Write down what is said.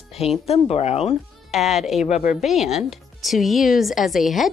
Paint them brown, add a rubber band to use as a head.